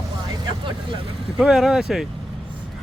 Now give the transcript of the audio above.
ഇപ്പൊ വേറെ വേഷമായി.